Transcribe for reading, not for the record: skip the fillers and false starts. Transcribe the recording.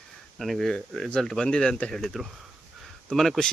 ನನಗೆ ರಿಸಲ್ಟ್ ಬಂದಿದೆ ಅಂತ ಹೇಳಿದರು. ತುಂಬಾ ಖುಷಿ.